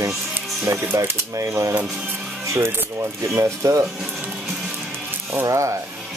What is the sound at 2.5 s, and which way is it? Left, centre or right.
Speech, right.